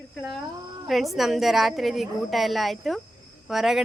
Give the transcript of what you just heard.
Friends, ನಮ್ದು ರಾತ್ರಿ ಈಗ ಊಟ ಎಲ್ಲ ಆಯಿತು ಹೊರಗಡೆ.